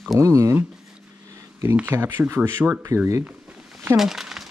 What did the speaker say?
Going in, getting captured for a short period. Kennel.